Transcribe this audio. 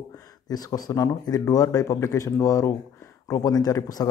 తీసుకొస్తున్నాను. ఇది do or die publication ద్వారా రూపొందించారు ఈ పుస్తకాన్ని.